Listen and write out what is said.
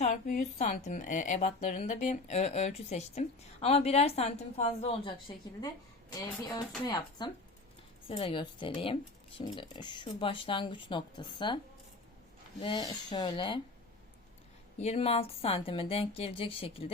Çarpı 100 santim ebatlarında bir ölçü seçtim. Ama birer santim fazla olacak şekilde bir ölçme yaptım. Size göstereyim. Şimdi şu başlangıç noktası ve şöyle 26 santime denk gelecek şekilde.